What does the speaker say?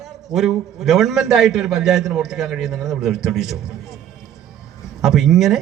ഒരു ഗവൺമെന്റായിട്ട് ഒരു പഞ്ചായത്തിന് പ്രവർത്തിക്കാൻ കഴിയുന്ന നമ്മൾ തെളിയിച്ചു. അപ്പൊ ഇങ്ങനെ.